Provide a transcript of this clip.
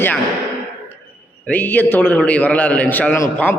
செஞ்சாங்க. நிறைய தோழர்களுடைய வரலாறு இன்ஷா அல்லாஹ் நம்ம பார்ப்போம்.